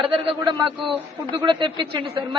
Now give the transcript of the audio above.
Further గా కూడా మాకు ఫుడ్ కూడా తెప్పించండి సార్.